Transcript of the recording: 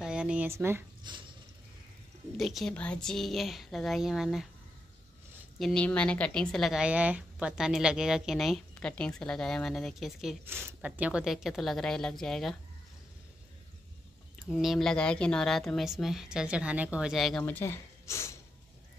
आया नहीं है इसमें। देखिए भाजी ये लगाई है मैंने, ये नीम मैंने कटिंग से लगाया है, पता नहीं लगेगा कि नहीं, कटिंग से लगाया मैंने। देखिए इसकी पत्तियों को देख के तो लग रहा है लग जाएगा। नीम लगाया कि नवरात्र में इसमें जल चढ़ाने को हो जाएगा मुझे।